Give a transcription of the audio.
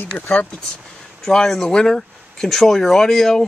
Keep your carpets dry in the winter. Control your audio.